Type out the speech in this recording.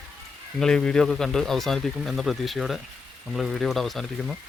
നിങ്ങൾ ഈ വീഡിയോ ഒക്കെ കണ്ട് അവസാനിപ്പിക്കും എന്ന പ്രതീക്ഷയോടെ നമ്മൾ വീഡിയോ ഇവിടെ അവസാനിപ്പിക്കുന്നു.